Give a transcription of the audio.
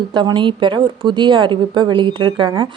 தவணையை பெற ஒரு புதிய அறிவிப்பை வெளியிட்டிருக்காங்க.